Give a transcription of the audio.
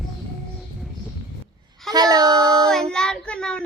Hello, എല്ലാവർക്കും. നമ്മുടെ